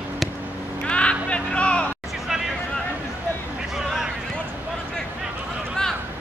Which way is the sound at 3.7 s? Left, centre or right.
Centre.